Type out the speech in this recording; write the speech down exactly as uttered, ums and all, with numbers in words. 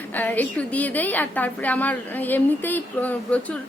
একটু দিয়ে দেই। আর তারপরে আমার এমনিতেই প্রচুর।